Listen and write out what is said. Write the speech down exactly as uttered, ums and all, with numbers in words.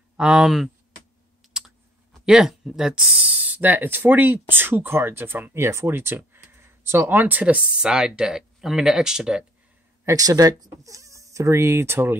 Um, yeah, that's that. It's forty-two cards if I'm, yeah, forty-two. So on to the side deck. I mean the extra deck. Extra deck, three total.